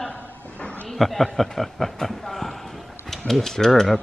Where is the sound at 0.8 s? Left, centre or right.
Centre.